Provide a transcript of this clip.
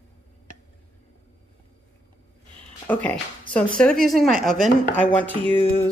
Okay, so instead of using my oven, I want to use